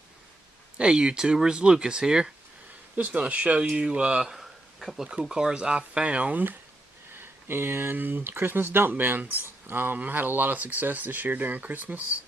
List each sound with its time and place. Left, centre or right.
0.7 s speech: centre
3.0 s speech: right
4.3 s a sound: centre
5.2 s speech: centre
7.2 s speech: right